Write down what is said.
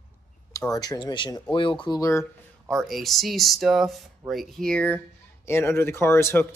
or our transmission oil cooler, our AC stuff right here, and under the car is hooked